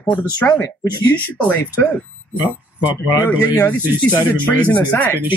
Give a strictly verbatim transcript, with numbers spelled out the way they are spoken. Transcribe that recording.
Court of Australia, which you should believe too. Well, but what I believe You know, you know, this is, this is a treasonous act.